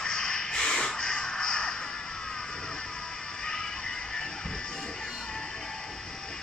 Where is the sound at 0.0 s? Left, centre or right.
Centre.